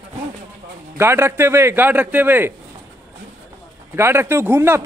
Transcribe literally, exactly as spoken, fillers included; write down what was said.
Guard रखते हुए, guard रखते हुए, गार्ड रखते हुए घूमना।